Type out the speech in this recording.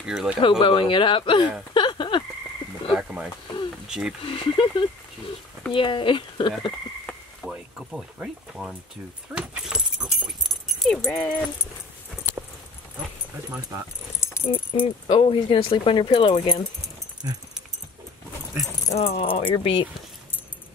You're like a hoboing it up. Yeah. In the back of my Jeep. Jesus Christ. Yay. Yeah. Boy, good boy. Ready? 1, 2, 3. Good boy. Hey, Red. Oh, that's my spot. Oh, he's gonna sleep on your pillow again. Oh, you're beat.